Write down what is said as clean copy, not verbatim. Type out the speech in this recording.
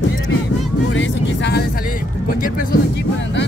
Míreme, por eso quizás ha de salir. Cualquier persona aquí puede andar.